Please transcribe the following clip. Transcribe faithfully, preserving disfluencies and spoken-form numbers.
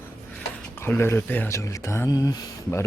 걸레를 빼야죠. 일단. 마른.